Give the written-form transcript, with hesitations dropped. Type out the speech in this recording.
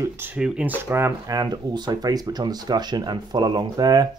To Instagram and also Facebook on discussion and follow along there.